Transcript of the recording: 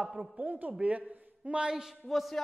para o ponto B, mas você